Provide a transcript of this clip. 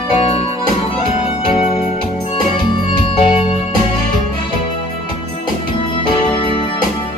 (no speech)